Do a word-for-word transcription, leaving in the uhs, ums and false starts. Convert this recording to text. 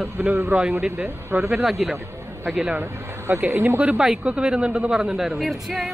പിന്നെ ഒരു ബ്രോയും കൂടി ഉണ്ട്. ബ്രോയുടെ പേര് അഖിലോ? അഖിലാണ്. ഓക്കെ, ഇനി നമുക്കൊരു ബൈക്കൊക്കെ വരുന്നുണ്ടെന്ന് പറഞ്ഞിട്ടുണ്ടായിരുന്നു. തീർച്ചയായും.